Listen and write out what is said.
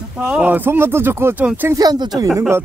손맛도 좋고 좀 창피함도 좀 있는 것 같아.